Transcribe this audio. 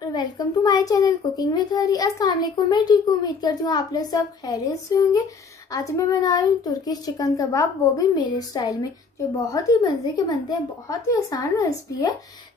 Welcome to my channel cooking with Hari. अस्सलाम वालेकुम, मैं ठीक हूँ, उम्मीद करती हूँ आप लोग सब खैरियत से होंगे। आज मैं बना रही हूँ तुर्किश चिकन कबाब, वो भी मेरे स्टाइल में, जो बहुत ही मज़े के बनते हैं। बहुत ही आसान रेसिपी है।